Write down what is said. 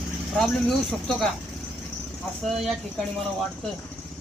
Problem येऊ शकतो का, असं या ठिकाणी मला वाटतं.